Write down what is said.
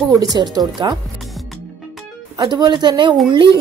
കൂടി ചേർത്ത് കൊടുക്കാം. അതുപോലെ തന്നെ ഉള്ളി